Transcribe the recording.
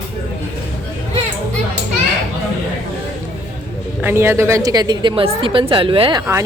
आणि या दोघांची काहीतरी ते मस्ती पण चालू आहे. आणि.